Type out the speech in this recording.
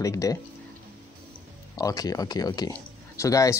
Click there. Okay. So guys,